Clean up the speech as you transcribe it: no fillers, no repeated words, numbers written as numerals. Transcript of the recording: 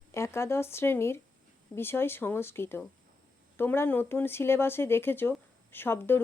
একাদশ শ্রেণীর বিষয় সংস্কৃত। তোমরা নতুন সিলেবাসে দেখেছো শব্দ।